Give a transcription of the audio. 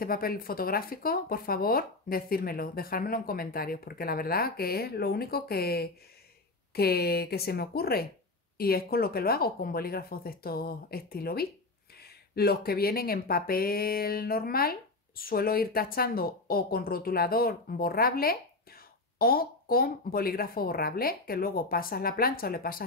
Papel fotográfico, por favor, decírmelo, dejármelo en comentarios, porque la verdad que es lo único que se me ocurre y es con lo que lo hago, con bolígrafos de estos estilo Bic. Los que vienen en papel normal suelo ir tachando o con rotulador borrable o con bolígrafo borrable, que luego pasas la plancha o le pasas